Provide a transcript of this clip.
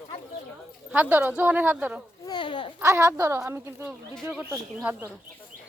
হাত ধরো, জোহানের হাত ধরো, আয় হাত ধরো, আমি কিন্তু ভিডিও করতেছি, তুমি হাত ধরো।